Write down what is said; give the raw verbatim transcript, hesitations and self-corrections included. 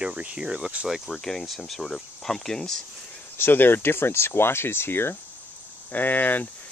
Over here, it looks like we're getting some sort of pumpkins. So there are different squashes here, and